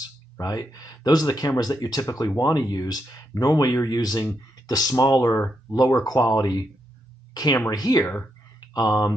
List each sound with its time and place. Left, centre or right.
0.0 s speech: left
7.7 s speech: left